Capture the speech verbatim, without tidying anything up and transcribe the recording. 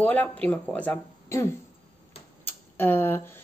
Gola, prima cosa. Uh,